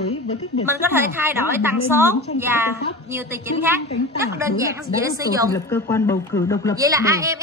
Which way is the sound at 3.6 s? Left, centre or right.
Centre.